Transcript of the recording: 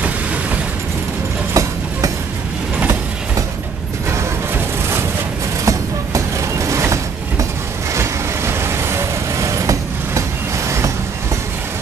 (no speech)